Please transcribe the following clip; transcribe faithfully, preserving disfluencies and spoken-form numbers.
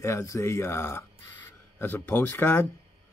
as a, uh, as a postcard.